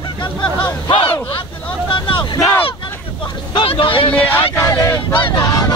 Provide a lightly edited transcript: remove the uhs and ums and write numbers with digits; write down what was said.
هو. No. اللي اكل.